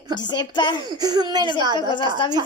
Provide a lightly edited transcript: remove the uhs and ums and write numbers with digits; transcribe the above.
Giuseppe? Me ne vado Giuseppe, cosa stavi